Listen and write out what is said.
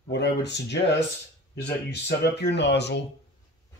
What I would suggest is that you set up your nozzle.